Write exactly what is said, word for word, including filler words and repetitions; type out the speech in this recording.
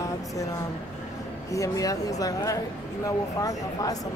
And um, he hit me up. He was like, all right, you know, we'll find, I'll find something.